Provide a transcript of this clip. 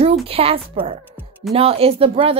Drew Casper. No, it's the brother.